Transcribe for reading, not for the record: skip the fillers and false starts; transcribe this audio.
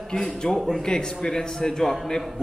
कि जो उनके एक्सपीरियंस है, जो आपने।